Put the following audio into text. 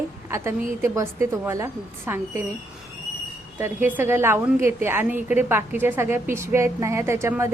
आता मी इथे बसते, तुम्हाला सांगते मी. तर हे सगळं लावून घेते आणि इकडे बाकीच्या सगळ्या पिशव्या आहेत ना ह्या, त्याच्यामध्ये.